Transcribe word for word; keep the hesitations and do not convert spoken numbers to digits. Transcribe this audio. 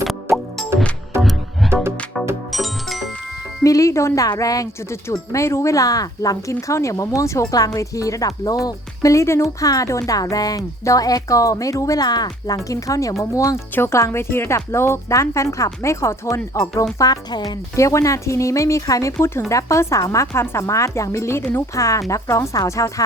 มิลลิโดนด่าแรงจุดๆๆไม่รู้เวลา หลังกินข้าวเหนียวมะม่วงโชว์กลางเวทีระดับโลก มิลลิดนุภาโดนด่าแรง ดอแอกอไม่รู้เวลา หลังกินข้าวเหนียวมะม่วง โชว์กลางเวทีระดับโลก ด้านแฟนคลับไม่ขอทนออกโรงฟาดแทน เรียกว่านาทีนี้ไม่มีใครไม่พูดถึงแรปเปอร์สาวมากความสามารถอย่างมิลลิดนุภา นักร้องสาวชาวไทย